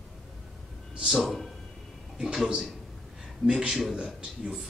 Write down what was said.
So, in closing, make sure that you